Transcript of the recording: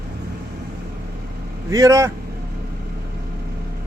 Віра.